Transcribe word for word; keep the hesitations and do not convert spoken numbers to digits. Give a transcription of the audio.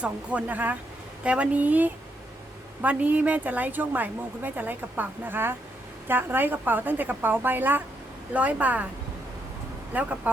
สองคนนะคะ แต่วันนี้ วันนี้แม่จะไลฟ์ช่วงบ่ายโมงคุณแม่จะไลฟ์กระเป๋านะคะ จะไลฟ์กระเป๋าตั้งแต่กระเป๋าใบละร้อยบาท แล้วกระเป๋า